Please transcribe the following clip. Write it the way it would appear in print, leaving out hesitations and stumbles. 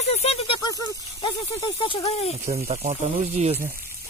60 e depois foi pra 67 agora. Você não tá contando os dias, né?